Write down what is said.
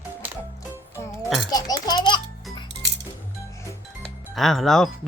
แกะได้แค่เนี้ย อ้าวเรา